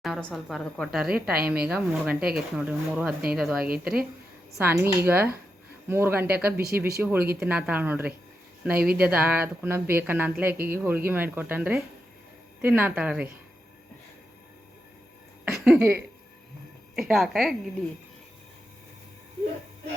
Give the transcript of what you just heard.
ಅವರು ಸ್ವಲ್ಪ ಅರ್ದು ಕೊಟ್ಟಾರ್ರಿ. ಟೈಮ್ ಈಗ 3 ಗಂಟೆ ಆಗೈತೆ ನೋಡ್ರಿ, 3:15 ಅದು ಆಗೈತೆ ರೀ. ಸಾನ್ವಿ ಈಗ 3 ಗಂಟೆಗೆ ಬಿಸಿ ಬಿಸಿ ಹೋಳ್ಗೆ ತಿನ್ನತ್ತಾಳ ನೋಡ್ರಿ. ನೈವೇದ್ಯದ ಅದಕ್ಕೂ ಬೇಕನ್ನ ಅಂತಲೇ ಆಕೆಗೆ ಹೋಳ್ಗೆ ಮಾಡಿ ಕೊಟ್ಟನ್ರಿ, ತಿನ್ನತ್ತಾಳ ರೀ. ಯಾಕೆ ಗಿಡಿ?